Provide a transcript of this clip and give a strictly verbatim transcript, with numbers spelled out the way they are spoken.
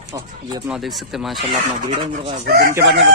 ये अपना देख सकते हैं माशाल्लाह अपना ब्रीडर मुर्गा है, बहुत दिन के बाद में।